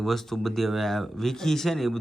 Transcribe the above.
વસ્તુ બધી હવે આ વીખી છે ને એ.